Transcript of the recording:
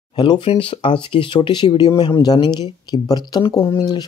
Hello friends, आज की इस छोटी सी वीडियो में हम जानेंगे कि बर्तन को हम इंग्लिश।